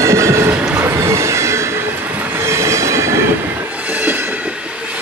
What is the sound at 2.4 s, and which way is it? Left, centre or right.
Train, right.